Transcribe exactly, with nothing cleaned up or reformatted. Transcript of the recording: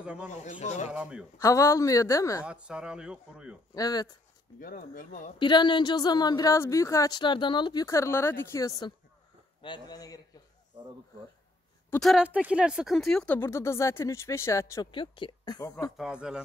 Zaman oksijen alamıyor. Hava almıyor değil mi? Ağaç saralıyor, kuruyor. Evet. Nigar Hanım, elma var. Bir an önce o zaman biraz büyük ağaçlardan alıp yukarılara dikiyorsun. Merdivene gerek yok. Karadut var. Bu taraftakiler sıkıntı yok da burada da zaten üç beş ağaç çok yok ki. Toprak tazelen.